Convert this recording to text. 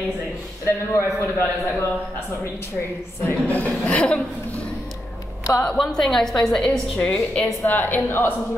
Amazing. But then the more I thought about it, I was like, well, that's not really true. So, but one thing I suppose that is true is that in arts and